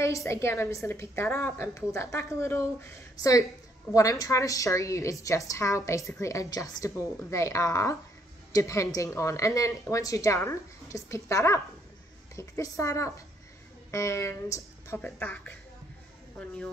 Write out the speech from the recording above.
Again, I'm just going to pick that up and pull that back a little. So what I'm trying to show you is just how basically adjustable they are depending on. And then once you're done, just pick that up, pick this side up and pop it back on your.